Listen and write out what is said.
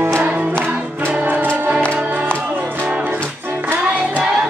I love.